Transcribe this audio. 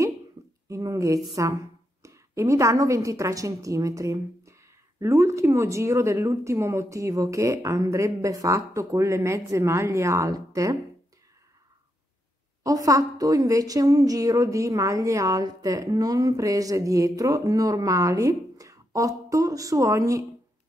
In lunghezza e mi danno 23 centimetri. L'ultimo giro dell'ultimo motivo, che andrebbe fatto con le mezze maglie alte, ho fatto invece un giro di maglie alte non prese dietro, normali, 8 su ogni.